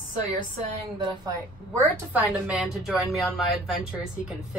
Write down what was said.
So you're saying that if I were to find a man to join me on my adventures, he can fit